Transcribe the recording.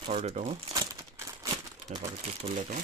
Bahar te toh, ephale tu khule toh.